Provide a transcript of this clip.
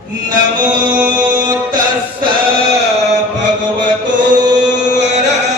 नमो तस्स भगवतो.